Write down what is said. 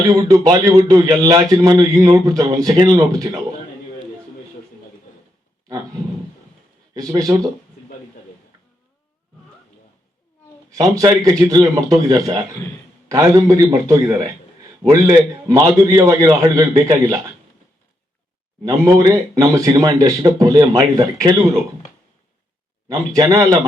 Hollywood, Bollywood ಎಲ್ಲ ಸಿನಿಮಾನು ಹಿಂಗೆ ನೋಡ್ಬಿಡ್ತಾರೆ, ಒಂದು ಸೆಕೆಂಡ್ ನೋಡ್ಬಿಡ್ತೀವಿ ನಾವು. ಹಾಂ, ಎಸ್ ಉಮೇಶ್ ಅವ್ರದ್ದು ಸಾಂಸಾರಿಕ ಚಿತ್ರಗಳು ಮರ್ತೋಗಿದ್ದಾರೆ ಸರ್, ಕಾದಂಬರಿ ಮರ್ತೋಗಿದ್ದಾರೆ. ಒಳ್ಳೆ ಮಾಧುರ್ಯವಾಗಿರೋ ಹಾಡುಗಳು ಬೇಕಾಗಿಲ್ಲ. ನಮ್ಮವರೇ ನಮ್ಮ ಸಿನಿಮಾ ಇಂಡಸ್ಟ್ರಿನ ಕೊಲೆ ಮಾಡಿದ್ದಾರೆ ಕೆಲವರು, ನಮ್ಮ ಜನ ಅಲ್ಲ.